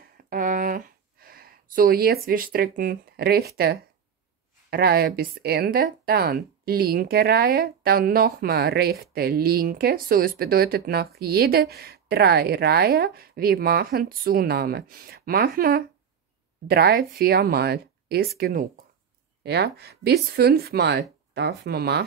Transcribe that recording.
So, jetzt wir stricken rechte Reihe bis Ende, dann linke Reihe, dann nochmal rechte, linke. So, es bedeutet, nach jeder drei Reihe, wir machen Zunahme. Machen wir 3, 4 Mal, ist genug. Ja, bis 5 Mal darf man machen.